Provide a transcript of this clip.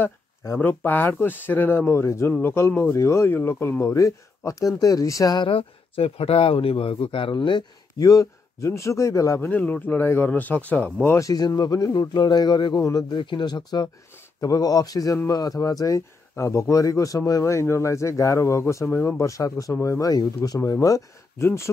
हाम्रो पहाडको सेरेना मौरी जुन लोकल मौरी हो, यो लोकल मौरी अत्यन्तै रिसाहा र चाहिँ फटाहा हुने भएको कारणले यो जुनसुकै बेला पनि लुट लडाइँ गर्न सक्छ। मह सिजनमा पनि लुट लडाइँ गरेको हुन देखिन सक्छ। तपाईँको अफ सिजनमा अथवा चाहिँ भोकमरीको समयमा यिनीहरूलाई चाहिँ गाह्रो भएको समयमा, बर्सातको समयमा, हिउँदको समयमा जुनसुकै।